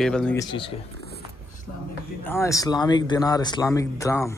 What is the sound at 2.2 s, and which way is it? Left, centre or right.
A man's voice, centre.